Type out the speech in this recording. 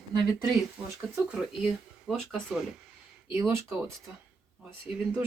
Навіть 3 ложки цукру і ложка солі, і ложка оцту. Ось, і він дуже.